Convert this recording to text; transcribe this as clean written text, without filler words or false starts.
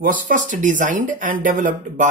Was first designed and developed by